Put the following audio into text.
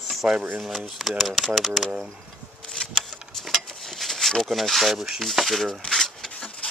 Fiber inlays, the fiber vulcanized fiber sheets that are.